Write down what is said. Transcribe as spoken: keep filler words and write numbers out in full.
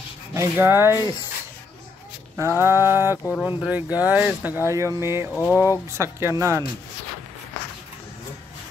Hey guys. Naa kuron dre guys, nag-ayo mi og sakyanan.